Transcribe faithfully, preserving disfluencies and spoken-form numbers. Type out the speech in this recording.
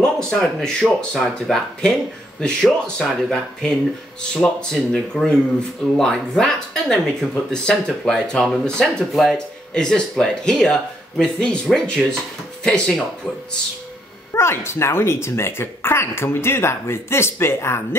Long side and a short side to that pin. The short side of that pin slots in the groove like that, and then we can put the center plate on, and the center plate is this plate here with these ridges facing upwards. Right, now we need to make a crank, and we do that with this bit and